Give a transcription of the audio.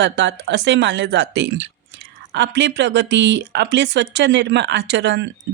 करतात असे मानले जाते. आपली प्रगती, आपले स्वच्छ निर्मळ आचरण.